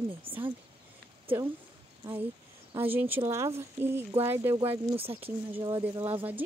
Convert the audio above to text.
Sabe? Então, aí a gente lava e guarda, eu guardo no saquinho na geladeira lavadinho.